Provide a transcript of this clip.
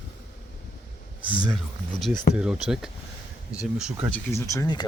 0, 20 roczek. Idziemy szukać jakiegoś naczelnika.